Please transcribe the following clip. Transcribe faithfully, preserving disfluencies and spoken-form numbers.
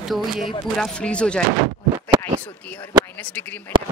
तो ये पूरा फ्रीज हो जाएगा और यहाँ पे आइस होती है और माइनस डिग्री में।